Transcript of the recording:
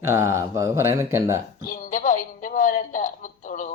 ആ, അപ്പൊ അത് പറയാൻ നിക്കണ്ട. ഇന്റെ പോലല്ല മുത്തോളൂ.